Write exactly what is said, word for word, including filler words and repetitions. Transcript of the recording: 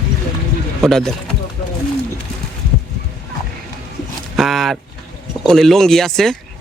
ওটা দেন। আর উনি লুঙ্গি আছে।